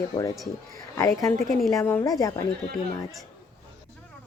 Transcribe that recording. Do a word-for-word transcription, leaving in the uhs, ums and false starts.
পড়েছি। আর এখান থেকে নিলাম আমরা জাপানি পুঁটি মাছ।